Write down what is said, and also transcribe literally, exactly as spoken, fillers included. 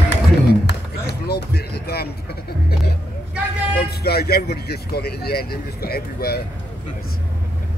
I just lobbed it at the damned. On stage, everybody just got it in the end. It just got everywhere. Nice.